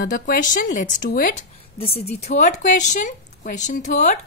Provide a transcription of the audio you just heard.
Another question, let's do it. This is the third question. Question third.